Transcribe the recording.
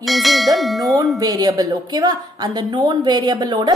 Using the known variable, ஓகேவா? அந்த known வேரியபிளோட.